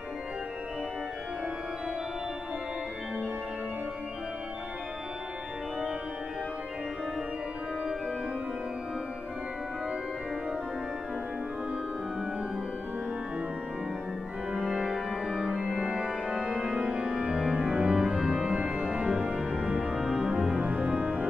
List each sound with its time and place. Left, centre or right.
14.6 s music: centre
15.8 s organ: right
18.0 s music: centre
20.6 s music: right
20.9 s organ: right